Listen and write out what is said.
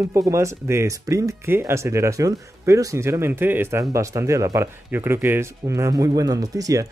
Un poco más de sprint que aceleración, pero sinceramente están bastante a la par. Yo creo que es una muy buena noticia.